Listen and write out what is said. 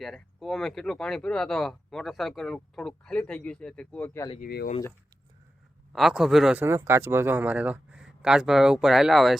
અત્યારે કૂવામાં કેટલું પાણી ભર્યું, આ તો મોટર ચાલુ કરેલું થોડુંક ખાલી થઈ ગયું છે, એટલે કૂવો ક્યાં લગી ગયો સમજો, આખો ભર્યો છે ને. કાચબો જો અમારે તો કાચબા ઉપર હાલ્યા આવે.